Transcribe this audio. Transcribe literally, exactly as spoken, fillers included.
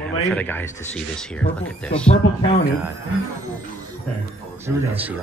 For the guys to see this here. Look at this. So purple Oh my counted. God. Okay, here we go. See.